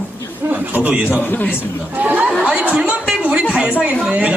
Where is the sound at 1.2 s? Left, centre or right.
Left.